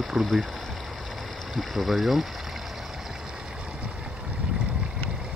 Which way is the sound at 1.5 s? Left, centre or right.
Centre.